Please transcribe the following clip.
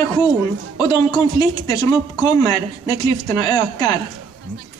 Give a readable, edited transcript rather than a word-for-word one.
Och de konflikter som uppkommer när klyftorna ökar.